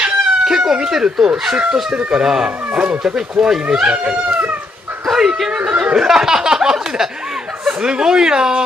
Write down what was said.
結構見てるとシュッとしてるから、逆に怖いイメージがあったりとか。すっごいイケメンだと思う。マジですごいな。